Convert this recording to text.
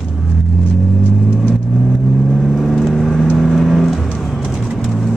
(no speech)